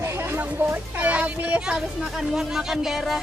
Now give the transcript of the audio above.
Kayak habis makan darah.